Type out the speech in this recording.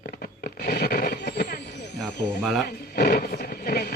โผล่มาแล้ว แสดง